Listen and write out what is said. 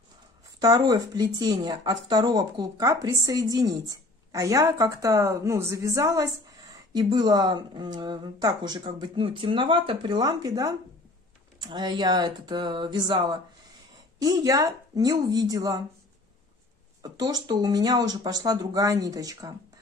Второе вплетение от второго клубка присоединить. А я как-то, ну, завязалась, и было так уже как бы, ну, темновато при лампе, да, я этот вязала. И я не увидела то, что у меня уже пошла другая ниточка.